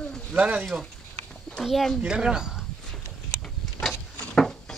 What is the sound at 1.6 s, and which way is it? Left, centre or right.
Speech, centre.